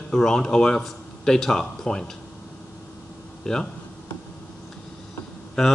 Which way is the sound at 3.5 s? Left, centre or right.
Centre.